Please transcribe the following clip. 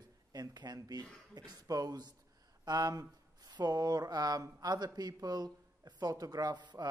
and can be exposed. For other people, a photograph.